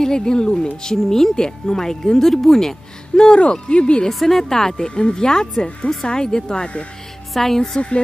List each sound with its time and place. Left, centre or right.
0.0 s speech: left
0.9 s speech: centre
1.3 s speech: left
3.1 s speech: left
4.1 s a woman's voice: centre
4.4 s speech: centre
4.8 s speech: left
7.3 s speech: centre